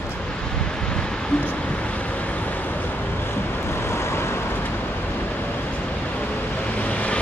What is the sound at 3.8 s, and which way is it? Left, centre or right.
Vehicle, left.